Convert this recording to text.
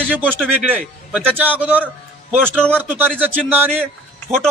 गोष्ट वेगळी आहे, पण त्याच्या अगोदर पोस्टरवर तुतारीचं चिन्ह आणि फोटो.